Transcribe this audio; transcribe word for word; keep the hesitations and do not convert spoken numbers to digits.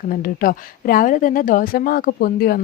ക്കുന്നുണ്ട് കേട്ടോ. രാവിലെ തന്നെ ദോശമാവൊക്കെ പൊന്തി വന്നു.